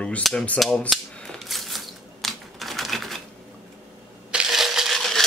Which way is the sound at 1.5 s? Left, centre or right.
Centre.